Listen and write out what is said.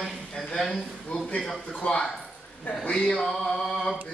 And then we'll pick up the choir. We are.